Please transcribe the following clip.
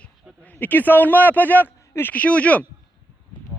İki savunma yapacak. Üç kişi hücum.